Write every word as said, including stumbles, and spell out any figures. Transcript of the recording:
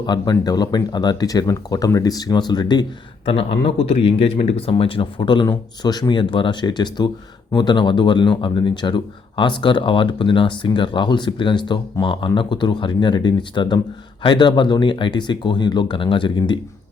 Urban development authority chairman Kotamreddy Srinivasulu Reddy తన అన్న కూతురు ఎంగేజ్మెంట్కు సంబంధించిన ఫోటోలను సోషల్ మీడియా ద్వారా షేర్ చేస్తూ నూతన వధూవరులను అభినందించాడు. ఆస్కార్ అవార్డు పొందిన సింగర్ రాహుల్ సిప్లిగంజ్తో మా అన్న కూతురు హరిణ్యారెడ్డి నిశ్చితార్థం హైదరాబాద్లోని ఐటీసీ కోహినూర్లో ఘనంగా జరిగింది.